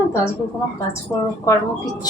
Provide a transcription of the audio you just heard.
তো আজকে কোনো কাজ কর্ম কিচ্ছু।